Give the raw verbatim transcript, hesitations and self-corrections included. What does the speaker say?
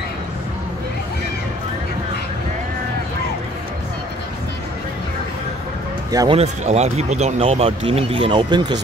Yeah, I wonder if a lot of people don't know about Demon being open, because